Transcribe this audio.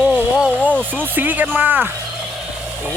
โอ้โอ้สูสีกันมา